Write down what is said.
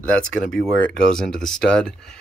That's going to be where it goes into the stud.